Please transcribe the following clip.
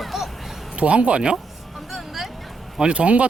더 한 거 아니야? 안 되는데? 아니, 더 한 거.